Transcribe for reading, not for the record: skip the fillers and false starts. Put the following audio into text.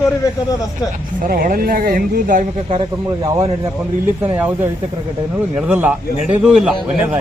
ಬೇಕಾದಷ್ಟೇ. Sir, ಹೊಳಲ್ನ್ಯಾಗ Hindu ಧಾರ್ಮಿಕ ಕಾರ್ಯಕ್ರಮಗಳು ಯಾವ ನಡೆದಪ್ಪ ಅಂದ್ರೆ ಇಲ್ಲಿ ತನಕ ಯಾವುದೇ ಅಹಿತಕರ ಘಟನೆಗಳು ನಡೆದಿಲ್ಲ, ನಡೆದೂ ಇಲ್ಲ ಒಂದನೇದಾಗಿ.